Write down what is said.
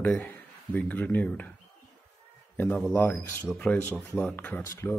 Day being renewed in our lives to the praise of Lord God's glory.